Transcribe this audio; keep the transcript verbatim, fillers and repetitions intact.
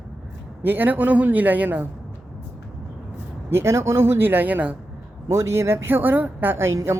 যেখানে কোনো পুঁজি লাগে না, যেখানে কোনো পুঁজি লাগে না, বউ দিয়ে ব্যবসা করো, টাকা ইনকাম।